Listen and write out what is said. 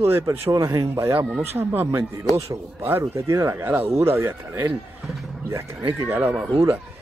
De personas en Bayamo. No seas más mentiroso, compadre. Usted tiene la cara dura, Díaz Canel. Díaz Canel, qué cara más dura.